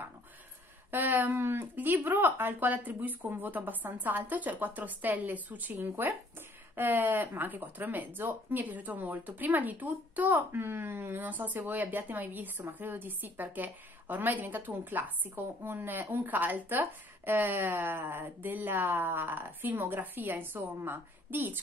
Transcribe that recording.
Libro al quale attribuisco un voto abbastanza alto, cioè 4 stelle su 5, ma anche 4,5, mi è piaciuto molto. Prima di tutto, non so se voi abbiate mai visto, ma credo di sì, perché ormai è diventato un classico, un cult della filmografia, insomma, di